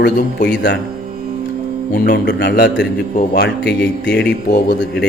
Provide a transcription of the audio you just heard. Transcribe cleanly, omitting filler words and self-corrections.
பொழுதும் பொய்தான். முன்னொன்று நல்லா தெரிஞ்சுக்கோ, வாழ்க்கையை தேடி போவது கிடையாது.